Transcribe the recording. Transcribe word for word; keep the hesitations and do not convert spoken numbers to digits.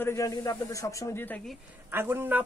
Guarantee কিন্তু আপনাদের সবসময় দিয়ে থাকি। আগুন না।